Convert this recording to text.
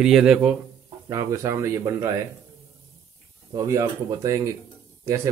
फिर ये देखो आपके सामने ये बन रहा है, तो अभी आपको बताएंगे कैसे।